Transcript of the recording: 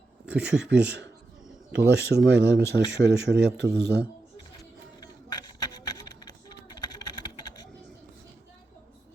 Küçük bir dolaştırmayla mesela şöyle şöyle yaptığınızda.